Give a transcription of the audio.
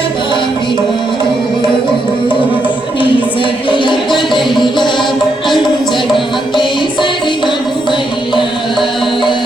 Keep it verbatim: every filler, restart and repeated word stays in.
ನೀ ಸತಿಯ ಕರಯ್ಯ ಅಂಜನಾ ಕೇಸರಿ ಮನುಮಯ್ಯ.